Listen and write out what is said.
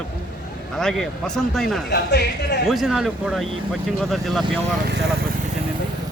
అలాగే పసందైన భోజనాలు కూడా ఈ పశ్చిమ గోదావరి జిల్లా భీమవరం చాలా ప్రసిద్ధి చెందింది.